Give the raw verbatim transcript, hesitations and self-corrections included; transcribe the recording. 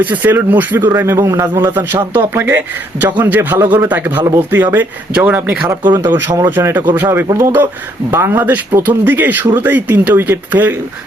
Salute Mushfiqur Rahim এবং নাজমুল হাসান শান্ত। আপনাকে যখন যে ভালো করবে তাকে ভালো বলতেই হবে, যখন আপনি খারাপ করবেন তখন সমালোচনা এটা করবে স্বাভাবিক। প্রথমত বাংলাদেশ প্রথম দিকেই শুরুতেই তিনটে উইকেট।